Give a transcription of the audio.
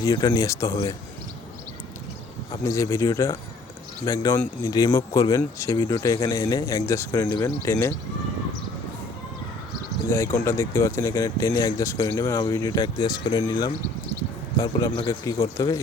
ভিডিওটা নিয়ে আসতে হবে। আপনি যে ভিডিওটা ব্যাকগ্রাউন্ড রিমুভ করবেন সেই ভিডিওটা এখানে এনে অ্যাডজাস্ট করে নেবেন টেনে। যে আইকনটা দেখতে পাচ্ছেন এখানে টেনে অ্যাডজাস্ট করে নেবেন। আমি ভিডিওটা অ্যাডজাস্ট করে নিলাম। তারপরে আপনাকে কি করতে হবে,